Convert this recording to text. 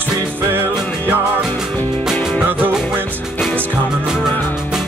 Tree fell in the yard, another winter is coming around.